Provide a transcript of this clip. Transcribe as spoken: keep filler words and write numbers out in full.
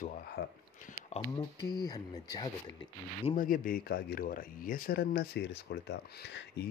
ಸ್ವಾಹ. ಅಮ್ಮುಕಿ ಅನ್ನೋ ಜಾಗದಲ್ಲಿ ನಿಮಗೆ ಬೇಕಾಗಿರುವವರ ಹೆಸರನ್ನು ಸೇರಿಸ್ಕೊಳ್ತಾ ಈ.